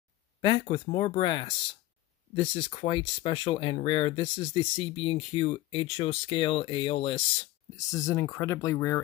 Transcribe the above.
Back with more brass. This is quite special and rare. This is the CB&Q HO scale Aeolus. This is an incredibly rare